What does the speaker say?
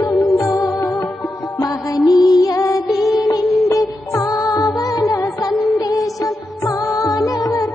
മഹനീയ ദീനിന്റെ പാവന സന്ദേശം മാനവർ.